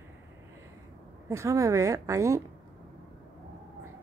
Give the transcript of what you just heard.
Déjame ver, ahí.